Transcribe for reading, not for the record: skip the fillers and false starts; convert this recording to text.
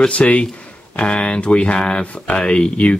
And we have a